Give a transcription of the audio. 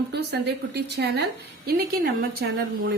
To Sandhyakutti channel. இன்னைக்கு நம்ம channel மூலியமா.